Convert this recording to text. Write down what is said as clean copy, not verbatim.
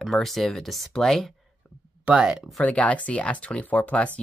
Immersive Display. But for the Galaxy S24 Plus,